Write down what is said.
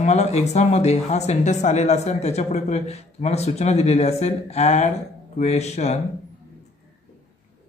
तुम्हाला एक्झाममध्ये हा सेंटेन्स आलेला असेल आणि त्याच्यापुढे तुम्हाला सूचना दिलेली असेल, ॲड क्वेश्चन.